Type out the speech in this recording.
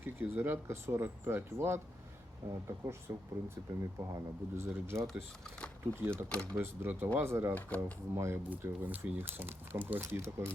Скільки зарядка? 45 Вт. Також все, в принципі, непогано. Буде заряджатись. Тут є також бездротова зарядка, має бути в Infinix. В комплекті також.